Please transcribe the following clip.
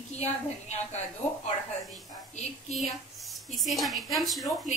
किया, धनिया का 2 और हल्दी का 1 किया। इसे हम एकदम स्लो फ्लेम।